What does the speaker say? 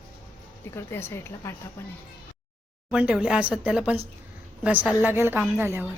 तिकडे त्या साईडला पाटा पण आहे, पण ठेवले असं, त्याला पण घासायला लागेल काम झाल्यावर.